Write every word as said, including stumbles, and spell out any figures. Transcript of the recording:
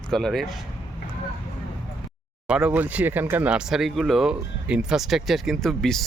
কালারের। আবারও বলছি, এখানকার নার্সারিগুলো ইনফ্রাস্ট্রাকচার কিন্তু বিশ্ব।